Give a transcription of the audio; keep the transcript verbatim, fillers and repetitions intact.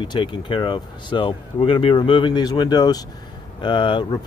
Taken care of. So we're gonna be removing these windows, uh,